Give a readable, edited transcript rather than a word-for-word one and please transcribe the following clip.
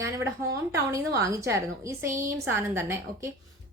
ഞാനിവിടെ ഹോം ടൗണിൽ നിന്ന് വാങ്ങിച്ചായിരുന്നു ഈ സെയിം സാധനം തന്നെ. ഓക്കെ.